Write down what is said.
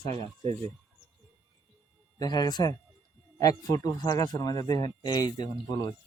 গাছ, এই যে দেখা গেছে 1 ফুট উঁচা গাছের মধ্যে দেখেন, এই দেখুন বলই।